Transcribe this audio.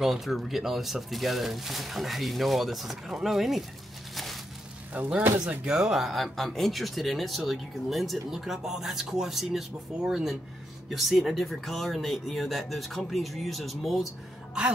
Going through, we're getting all this stuff together, and she's like, I don't know how you know all this. I was like, I don't know anything. I learn as I go. I'm interested in it, so like you can lens it and look it up. Oh, that's cool. I've seen this before, and then you'll see it in a different color, and they, you know, that those companies reuse those molds. I